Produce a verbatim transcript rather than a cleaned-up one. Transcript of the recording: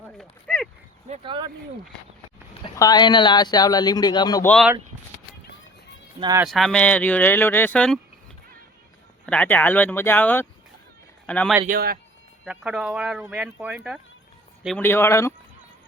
Final આ છે આપણા લીમડી ગામનું બોર્ડ ના સામે રહ્યું રેલવે સ્ટેશન. રાતે હાલવાની મજા આવે અને અમારી જેવા રખડવા વાળાનું મેન પોઈન્ટ લીમડી વાળાનું.